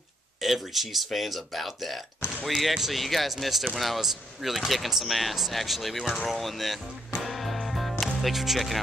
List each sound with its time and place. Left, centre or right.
0.4 s speech: centre
7.2 s music: centre